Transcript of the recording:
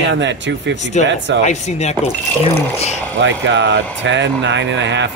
On that 250 still, bet, so I've seen that go huge. Like 10, 9.5.